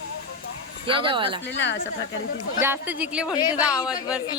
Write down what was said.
या जेवायला. बसलेला अशा प्रकारे. जास्त जिंकले म्हणून तुझा आवाज बसला.